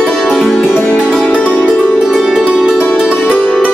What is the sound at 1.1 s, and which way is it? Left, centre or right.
Music, centre.